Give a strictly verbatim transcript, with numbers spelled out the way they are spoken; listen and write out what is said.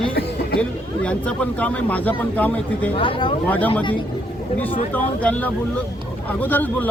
हे यांचं पण काम आहे, माझं पण काम आहे. तिथे वार्डामध्ये मी स्वतःहून त्यांना बोललो, अगोदरच बोललो.